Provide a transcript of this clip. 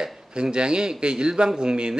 굉장히 일반 국민의.